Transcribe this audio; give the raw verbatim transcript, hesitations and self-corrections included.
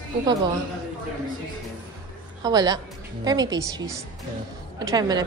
Upa ba? Ah, wala. Pero may pastries. Yeah. Try mo na.